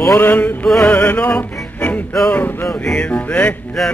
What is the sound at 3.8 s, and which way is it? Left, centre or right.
Music, centre.